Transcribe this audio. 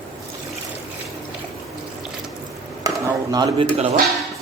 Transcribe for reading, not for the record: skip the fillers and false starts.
நான் ஒரு 4 பேர்த்துக்கு அளவாக.